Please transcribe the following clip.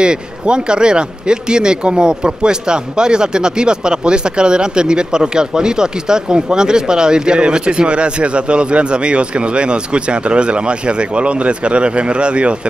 Juan Carrera, él tiene como propuesta varias alternativas para poder sacar adelante el nivel parroquial. Juanito, aquí está con Juan Andrés para el diálogo. Muchísimas gracias a todos los grandes amigos que nos ven, nos escuchan a través de la magia de Ecualondres, Carrera FM Radio.